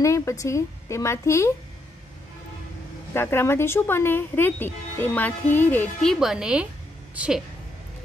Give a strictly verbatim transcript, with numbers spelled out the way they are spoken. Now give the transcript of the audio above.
અને પછી તેમાંથી, કાંકરામાંથી શું બને? રેતી. તેમાંથી રેતી બને છે.